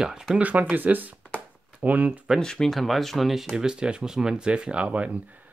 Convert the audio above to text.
Ja, ich bin gespannt, wie es ist. Und wenn ich spielen kann, weiß ich noch nicht. Ihr wisst ja, ich muss im Moment sehr viel arbeiten.